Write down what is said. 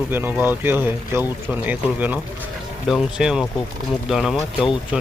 રૂપિયાનો ભાવ થયો છે. 1401 રૂપિયાનો ડંગ છે. એમાં કોઈક અમુક દાણામાં 1400.